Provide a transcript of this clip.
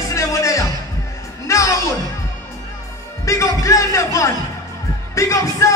Over there. Now, big up Glenn Devon. Big up.